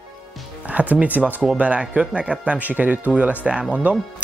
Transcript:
Hát Mici Mackóba belekötnek, hát nem sikerült túl jól, ezt elmondom.